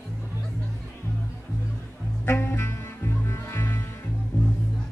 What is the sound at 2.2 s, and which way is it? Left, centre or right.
Music, left.